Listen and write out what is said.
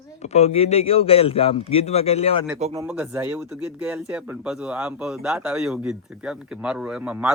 પપ્પા ગીત કેવું ગયેલ છે, આમ ગીતમાં કઈ લેવાનું ને કોકનો મગજ જાય એવું તો ગીત ગયેલ છે, પણ પાછું આમ પાછું દાંત આવે એવું ગીત છે. કેમ કે મારું એમાં.